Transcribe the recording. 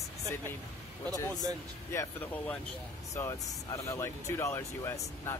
Sydney. For the whole lunch. Yeah, for the whole lunch. Yeah. So it's, I don't know, like $2 US. Not